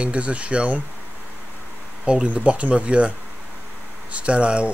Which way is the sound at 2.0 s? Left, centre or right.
Centre.